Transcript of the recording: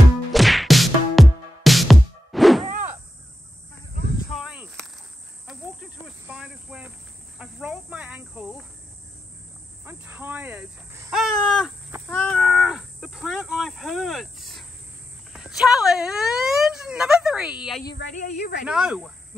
I'm trying. I walked into a spider's web. I've rolled my ankle. I'm tired. Ah! Ah! The plant life hurts. Challenge number 3. Are you ready? Are you ready? No.